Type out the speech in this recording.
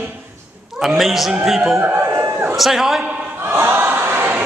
Amazing people. Say hi.